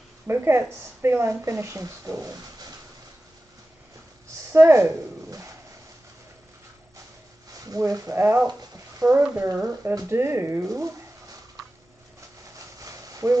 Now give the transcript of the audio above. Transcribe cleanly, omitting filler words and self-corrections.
Moocat's Feline Finishing School. So, without further ado, we